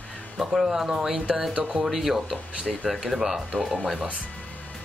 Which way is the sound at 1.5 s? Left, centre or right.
Right.